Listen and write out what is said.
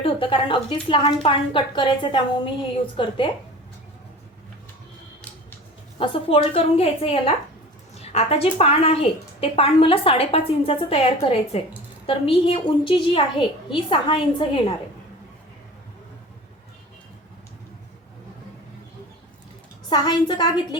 होतं, कारण अगदीच लहान पान कट करायचं, त्यामुळे मी हे यूज करते. असं फोल्ड करून घ्यायचं याला. आता जे पान आहे ते पान मला 5.5 इंचाचं तयार करायचं आहे, तर मी हे उंची जी आहे ही 6 इंच घेणार आहे. 6 इंच का घेतली?